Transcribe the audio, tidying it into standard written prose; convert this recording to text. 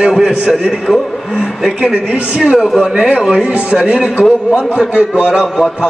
हुए शरीर को, लेकिन ऋषि लोगों ने वही शरीर को मंत्र के द्वारा मथा।